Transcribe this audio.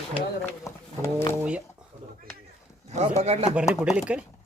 हो या. हो, पकडला. भरणे पुढे का रे?